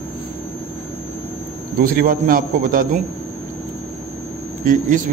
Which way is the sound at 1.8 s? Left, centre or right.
Right.